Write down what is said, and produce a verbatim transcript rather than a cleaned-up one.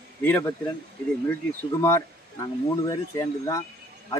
வீரபத்திரன், இது மிலிட்ரி சுகுமார், நாங்கள் மூணு பேரும் சேர்ந்து தான்.